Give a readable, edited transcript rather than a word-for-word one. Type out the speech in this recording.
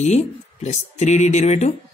Plus 3d derivative.